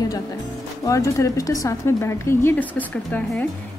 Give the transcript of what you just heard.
जाता है और जो थेरेपिस्ट है साथ में बैठ के ये डिस्कस करता है।